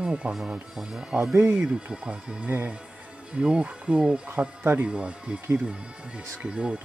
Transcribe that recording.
のかなとかね、アベイルとかでね、洋服を買ったりはできるんですけど、